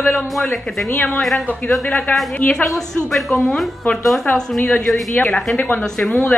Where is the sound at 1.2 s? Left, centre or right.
Centre.